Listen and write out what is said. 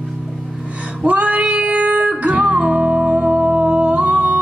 Would you go?